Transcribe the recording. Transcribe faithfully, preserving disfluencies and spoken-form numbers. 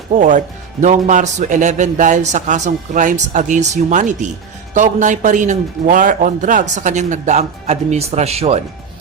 Court noong Marso eleven dahil sa kasong Crimes Against Humanity, kaugnay pa rin ng war on drugs sa kanyang nagdaang administrasyon.